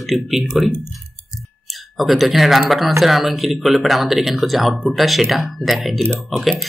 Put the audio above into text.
Print করি। ওকে, তো এখানে রান বাটন আছে, run button click করলে পরে আমাদের এখানকার যে আউটপুটটা সেটা দেখাই দিল। ওকে,